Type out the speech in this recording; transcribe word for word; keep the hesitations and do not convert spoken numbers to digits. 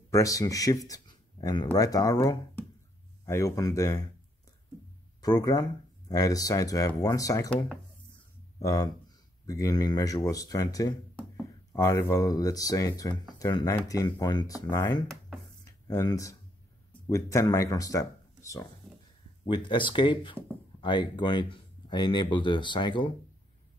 Pressing shift and right arrow, I open the program. I decide to have one cycle. Uh, beginning measure was twenty, arrival let's say nineteen point nine, and with ten micron step. So with escape, I going I enable the cycle.